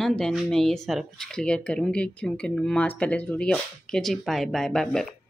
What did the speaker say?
Then मैं ये सारा कुछ क्लियर करूँगी क्योंकि नमाज़ पहले ज़रूरी है। Okay ji, bye bye bye bye.